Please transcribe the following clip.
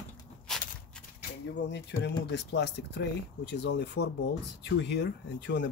And you will need to remove this plastic tray, which is only 4 bolts, 2 here and 2 on the